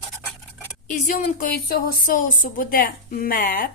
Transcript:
Ізюминкою цього соусу буде мед.